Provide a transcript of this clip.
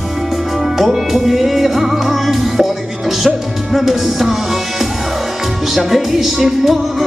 Au premier rang, Faut aller vite. Je ne me sens jamais chez moi.